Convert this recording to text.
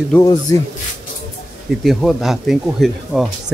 12. E tem rodar, tem correr, ó.